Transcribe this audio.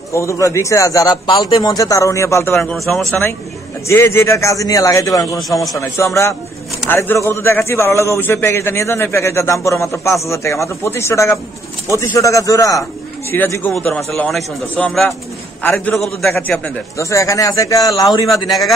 কবুতরগুলো দিচ্ছে, আর যারা পালতে মন চায় তারাও নিয়ে পালতে পারেন, কোনো সমস্যা নাই। যে যেটার কাজে নিয়ে লাগাইতে পারেন, কোনো সমস্যা নাই। তো আমরা আরেক জোড়া কবুতর দেখাচ্ছি, ভালো লাগবে অবশ্যই প্যাকেজটা নিয়ে যান। এই প্যাকেজটার দাম পড়ে মাত্র 5000 টাকা, মাত্র 2500 টাকা, 2500 টাকা জোড়া সিরাজি কবুতর, মাশাআল্লাহ অনেক সুন্দর। সো আমরা আরেক জোড়া কবুতর দেখাচ্ছি আপনাদের। দর্শক এখানে আছে একটা লাহোরি মাদি না কাকা?